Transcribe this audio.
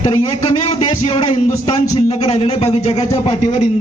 तर एकमेव देश एवढा हिंदुस्थान शिल्लक राहिलेला आहे. बाकी जगाच्या पाठीवर.